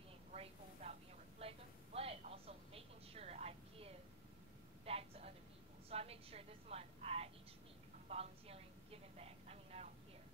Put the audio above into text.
Being grateful, about being reflective, but also making sure I give back to other people. So I make sure this month, each week, I'm volunteering, giving back. I mean, I don't care.